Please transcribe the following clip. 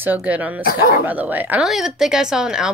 So good on this cover, by the way. I don't even think I saw an album.